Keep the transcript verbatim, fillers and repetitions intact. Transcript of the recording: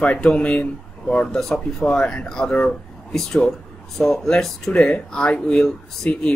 Domain for the Shopify and other store. So let's today I will see.